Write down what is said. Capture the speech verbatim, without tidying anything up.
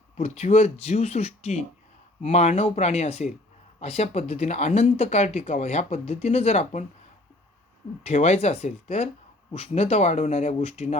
पृथ्वीवर जीवसृष्टी, मानव प्राणी असेल अशा पद्धतीनं अनंत काळ टिकावा ह्या पद्धतीनं जर आपण ठेवायचं असेल तर उष्णता वाढवणाऱ्या गोष्टींना.